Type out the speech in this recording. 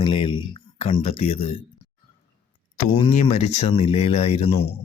നിലയിൽ കണ്ടെത്തിയത്. തൂങ്ങി മരിച്ച നിലയിലായിരുന്നു.